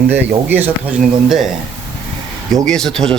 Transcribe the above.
근데 여기에서 터지는 건데 여기에서 터졌.